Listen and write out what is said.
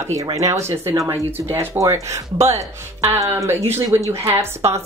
Here. Right now it's just sitting on my YouTube dashboard, but usually when you have sponsored